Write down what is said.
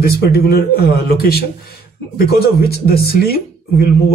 This particular location, because of which the sleeve will move.